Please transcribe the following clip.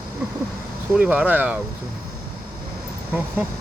소리 봐라, 야, 무슨.